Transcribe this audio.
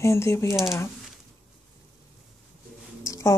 And there we are.